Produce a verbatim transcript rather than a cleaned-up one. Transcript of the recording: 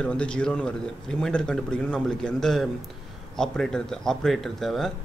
வந்து ஜீரோன்னு வருது. ரிமைண்டர் கண்டுபிடிக்கணும் நம்மளுக்கு எந்த ஆப்ரேட்டர் ஆப்ரேட்டர் தேவை?